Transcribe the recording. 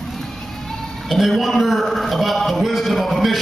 And they wonder about the wisdom of a mission.